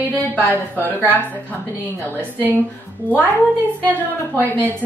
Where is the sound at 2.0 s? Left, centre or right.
Right.